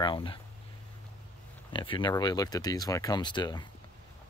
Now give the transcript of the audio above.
If you've never really looked at these when it comes to